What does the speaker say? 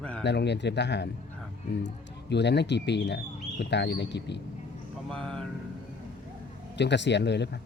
ในโรงเรียนเตรียมทหาร ครับ อยู่นั้นกี่ปีนะคุณตาอยู่ในกี่ปี ประมาณ จนเกษียณเลยหรือเปล่า?